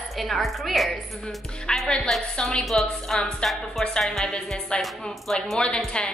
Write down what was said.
In our careers. I've read like so many books before starting my business, like more than 10.